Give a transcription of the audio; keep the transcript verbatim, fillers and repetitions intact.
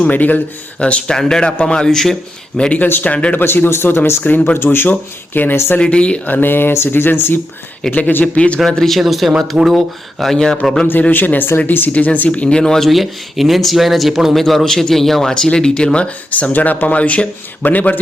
Medical standard આપવામાં આવ્યું છે. મેડિકલ સ્ટાન્ડર્ડ પછી દોસ્તો, તમે સ્ક્રીન પર જોશો કે નેશનાલિટી અને સિટીઝનશીપ, એટલે કે જે પેજ ગણતરી છે દોસ્તો, એમાં થોડો અહીંયા પ્રોબ્લેમ થઈ રહ્યો છે. નેશનાલિટી, સિટીઝનશીપ ઇન્ડિયન હોવા જોઈએ. ઇન્ડિયન સિવાયના જે પણ ઉમેદવારો છે તે અહીંયા વાંચી લે, ડિટેલમાં સમજણ આપવામાં આવ્યું છે. બંને ભરતી.